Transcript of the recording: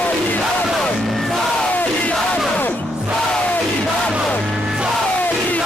Solidarność! Solidarność! Solidarność!